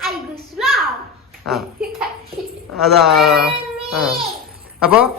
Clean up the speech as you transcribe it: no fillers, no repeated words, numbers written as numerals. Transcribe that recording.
അതാ. അപ്പോ.